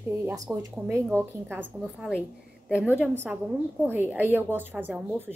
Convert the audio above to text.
As coisas de comer, igual aqui em casa, como eu falei. Terminou de almoçar, vamos correr. Aí eu gosto de fazer almoço.